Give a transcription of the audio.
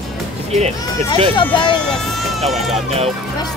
Just eat it. It's good. Strawberry. Oh my god, no.